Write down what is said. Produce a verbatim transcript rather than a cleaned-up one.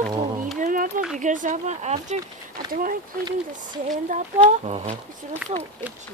Believe him, Appa, because Appa, after after when I played in the sand, Appa, Uh-huh. it was so itchy.